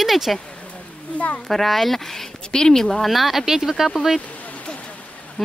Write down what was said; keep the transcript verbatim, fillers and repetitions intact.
Доча? Да. Правильно. Теперь Милана опять выкапывает.